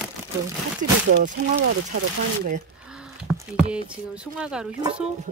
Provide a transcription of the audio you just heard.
그 찻집에서 송화가루 차로 파는 거야. 이게 지금 송화가루 효소?